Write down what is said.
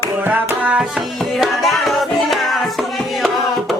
পোড়াবাসী রাধার বিলাসী।